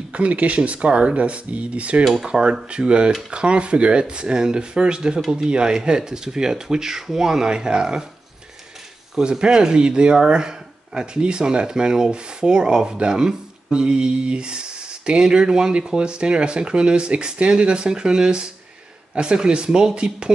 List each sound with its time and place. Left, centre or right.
0.1 s speech: right
9.2 s speech: centre